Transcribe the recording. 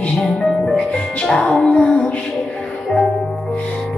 Ziębłych ciał naszych.